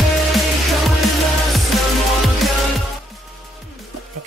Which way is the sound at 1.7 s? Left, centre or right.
Centre.